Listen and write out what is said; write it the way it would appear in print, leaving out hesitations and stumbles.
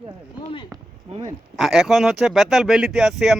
এখন হচ্ছে বেতাল ভ্যালিতে আছি।